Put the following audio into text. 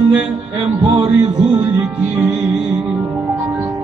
Εμπόροι δουλικοί.